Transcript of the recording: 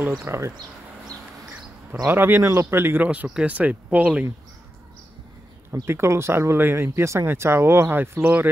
Otra vez. Pero ahora viene lo peligroso, que es el polen. Antico los árboles empiezan a echar hojas y flores.